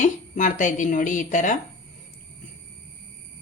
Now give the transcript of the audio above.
ಮಾಡ್ತಾಯಿದ್ದೀನಿ ನೋಡಿ ಈ ಥರ.